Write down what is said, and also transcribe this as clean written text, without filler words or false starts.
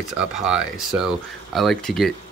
It's up high, so I like to get